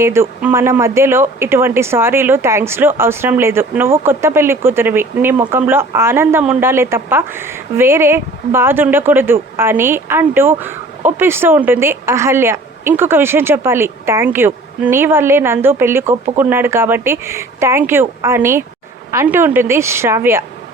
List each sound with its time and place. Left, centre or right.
0.0 s speech: centre